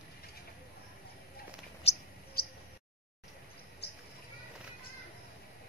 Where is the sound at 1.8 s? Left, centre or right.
Left.